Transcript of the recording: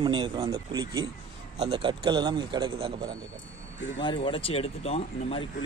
பண்ணியிருக்கிறோம் அந்த குழிக்கு. அந்த கற்கள் எல்லாம் இங்கே கிடக்குது. அங்கே பாருங்க, இது மாதிரி உடச்சி எடுத்துட்டோம். இந்த மாதிரி குழி.